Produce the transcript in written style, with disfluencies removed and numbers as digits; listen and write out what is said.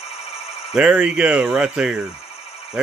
There you go, right there.